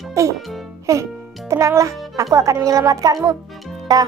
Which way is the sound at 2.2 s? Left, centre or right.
Right.